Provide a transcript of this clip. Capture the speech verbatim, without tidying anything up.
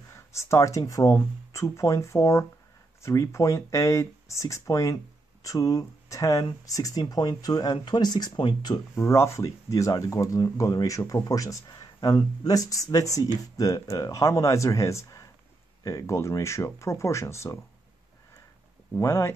Starting from two point four, three point eight, six point two, ten, sixteen point two, and twenty-six point two. Roughly, these are the golden, golden ratio proportions. And let's, let's see if the uh, harmonizer has a golden ratio proportion. So when I